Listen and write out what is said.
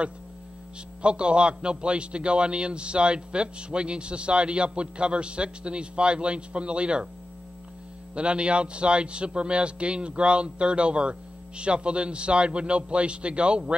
Poco Hawk, no place to go on the inside fifth. Swinging Society up would cover sixth, and he's 5 lengths from the leader. Then on the outside, Supermask gains ground third over. Shuffled inside with no place to go.